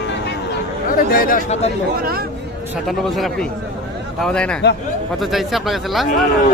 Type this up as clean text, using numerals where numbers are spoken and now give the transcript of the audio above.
আরে দেয় না 57। 57 বলছেন আপনি, তাও দেয় না। কত চাইছে আপনার কাছে লাস্ট?